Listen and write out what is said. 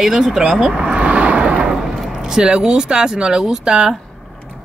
Ido en su trabajo. Si le gusta, si no le gusta.